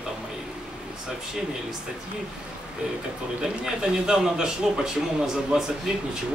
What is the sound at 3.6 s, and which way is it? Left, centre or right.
Speech, right.